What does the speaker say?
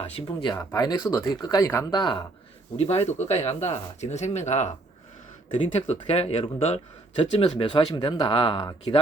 신풍제약, 바이넥스도 어떻게 끝까지 간다. 우리 바이도 끝까지 간다. 진원생명 가. 드림텍도 어떻게 여러분들 저점에서 매수하시면 된다.